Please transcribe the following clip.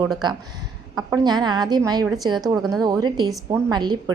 കൊടുക്കാം. അപ്പോൾ ഞാൻ ആദ്യമായി ഇവിടെ ചേർത്ത് കൊടുക്കുന്നത് 1 ടീസ്പൂൺ മല്ലിപ്പൊടി.